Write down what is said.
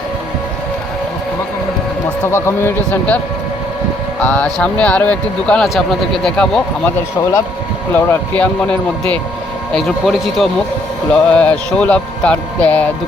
Mostafa community centre. আর সামনে আরও একটি দোকান আছে, আপনাদেরকে দেখাবো। আমাদের সৌলাভ কুলাউড়ার ক্রীড়াঙ্গনের মধ্যে একজন পরিচিত মুখ সৌলাভ, তার।